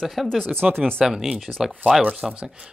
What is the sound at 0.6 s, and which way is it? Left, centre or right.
Speech, right.